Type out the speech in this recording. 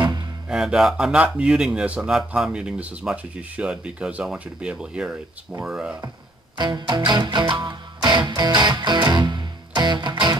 And I'm not muting this, I'm not palm muting this as much as you should because I want you to be able to hear it. It's more...